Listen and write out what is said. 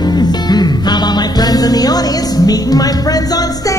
How about my friends in the audience meeting my friends on stage?